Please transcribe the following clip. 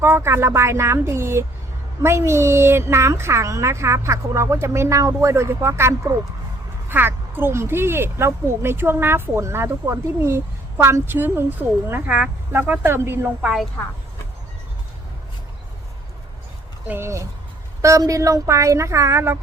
ก็การระบายน้ำดี ไม่มีน้ำขังนะคะ ผักของเราก็จะไม่เน่าด้วย โดยเฉพาะการปลูก ผักกลุ่มที่เราปลูกในช่วงหน้าฝนนะทุกคนที่มีความชื้นสูงๆนะคะ แล้วก็เติมดินลงไปค่ะ นี่ เติมดินลงไปนะคะแล้ว